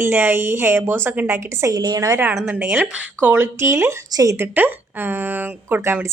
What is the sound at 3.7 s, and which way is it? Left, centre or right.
Speech, right.